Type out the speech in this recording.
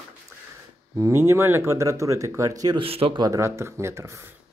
Минимальная квадратура этой квартиры 100 квадратных метров.